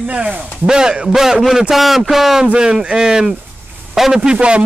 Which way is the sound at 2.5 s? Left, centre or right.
Centre.